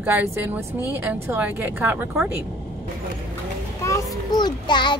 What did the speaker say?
Guys in with me until I get caught recording. That's good, Dad.